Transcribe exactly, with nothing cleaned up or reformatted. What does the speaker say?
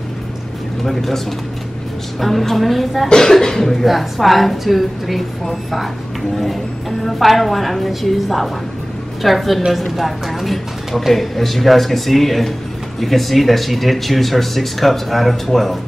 You can look at this one. Um, how many is that? What do you got? That's one, two, three, four, five. Mm. And then the final one, I'm gonna choose that one. Sorry for the noise in the background. Okay, as you guys can see, and you can see that she did choose her six cups out of twelve.